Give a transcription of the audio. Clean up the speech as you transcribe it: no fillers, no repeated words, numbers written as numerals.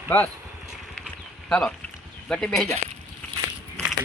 બસ, ચાલો ગટી બેસી જા.